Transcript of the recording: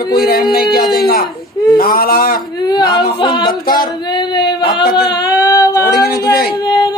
कोई रहम नहीं किया जाएगा। नालायक, नामखून, बदकार, छोड़ेंगे नहीं तुझे।